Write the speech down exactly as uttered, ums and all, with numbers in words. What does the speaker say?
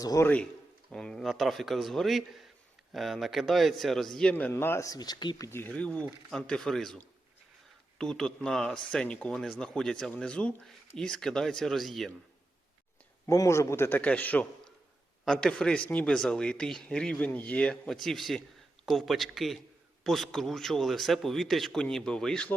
Згори, на трафіках згори е, накидаються роз'єми на свічки підігріву антифризу. Тут от на сценіку вони знаходяться внизу і скидається роз'єм. Бо може бути таке, що антифриз ніби залитий, рівень є, оці всі ковпачки поскручували, все повітрячко ніби вийшло.